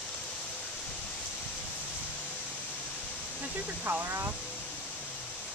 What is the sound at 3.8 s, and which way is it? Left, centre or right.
Speech, right.